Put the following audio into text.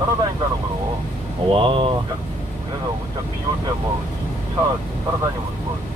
따라다닌다는 거로. 와. 그래서 진짜 비 올 때 뭐 차 따라다니면 뭐.